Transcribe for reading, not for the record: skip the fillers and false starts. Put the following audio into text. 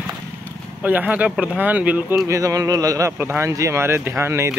और यहाँ का प्रधान बिल्कुल भी समझ लो लग रहा प्रधान जी हमारे ध्यान नहीं दे।